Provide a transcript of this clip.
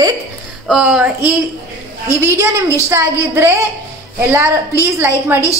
ಈ ವಿಡಿಯೋ ನಿಮ್ಗೆ ಇಷ್ಟ ಆಗಿದ್ರೆ ಎಲ್ಲಾರು ಪ್ಲೀಸ್ ಲೈಕ್ ಮಾಡಿ.